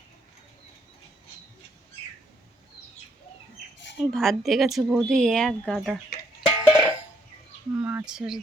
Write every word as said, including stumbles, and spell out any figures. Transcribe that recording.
ভাত দিয়ে গেছে বৌদি এক গাদা মাছের।